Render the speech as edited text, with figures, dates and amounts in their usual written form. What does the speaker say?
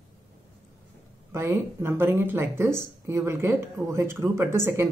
By numbering it like this, you will get OH group at the second